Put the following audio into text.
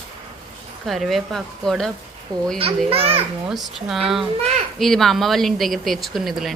కరివేపాకు కూడా పోయింది ఆల్మోస్ట్. ఇది మా అమ్మ వాళ్ళ ఇంటి దగ్గర తెచ్చుకునేదిలేండి.